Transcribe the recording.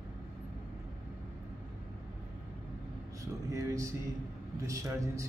So here we see discharging.